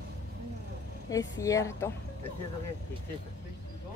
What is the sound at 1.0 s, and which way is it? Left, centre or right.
Speech, centre.